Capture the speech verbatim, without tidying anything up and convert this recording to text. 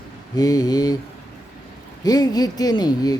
हे हे हे घे ते नाही हे.